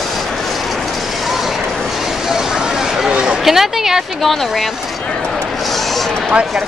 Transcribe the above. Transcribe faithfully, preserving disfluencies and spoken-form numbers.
I really hope. Can that thing actually go on the ramp? I gotta.